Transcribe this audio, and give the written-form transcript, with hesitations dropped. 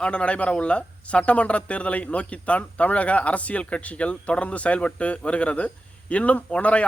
ஆண்டு நடைபெறவுள்ள சட்டமன்ற தேர்தலை நோக்கித்தான் தமிழக அரசியல் கட்சிகள் தொடர்ந்து செயல்பட்டு வருகிறது. இன்னும் 1.5